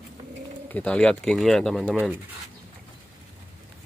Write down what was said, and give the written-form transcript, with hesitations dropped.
Kita lihat kingnya teman-teman.